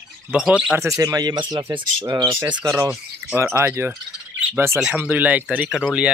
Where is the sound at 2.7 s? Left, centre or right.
Right.